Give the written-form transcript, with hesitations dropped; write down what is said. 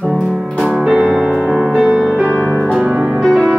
(no speech)